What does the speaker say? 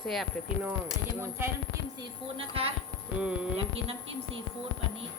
แซ่บแต่พี่น้อง แต่ยายมนใช้น้ำจิ้มซีฟู้ดนะคะ อืม อยากกินน้ำจิ้มซีฟู้ดวันนี้